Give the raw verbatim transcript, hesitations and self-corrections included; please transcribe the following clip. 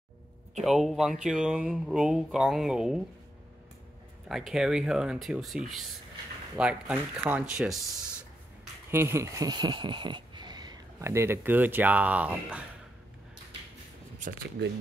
Châu Văn Chương ru con ngủ. I carry her until she's like unconscious. I did a good job. I'm such a good.